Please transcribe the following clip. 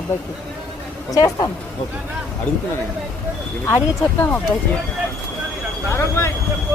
అబ్బాయికి చేస్తాం. ఓకే, అడుగుతున్నాను. అడిగి చెప్పాము అబ్బాయికి.